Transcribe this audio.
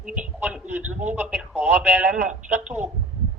มีคนอื่นรู้ก็ไปขอไปอะไรมันก็ถูก